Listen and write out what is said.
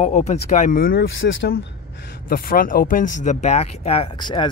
OpenSky moonroof system. The front opens, the back acts as